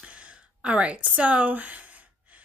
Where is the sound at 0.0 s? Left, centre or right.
Centre.